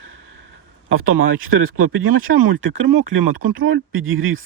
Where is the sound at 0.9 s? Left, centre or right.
Right.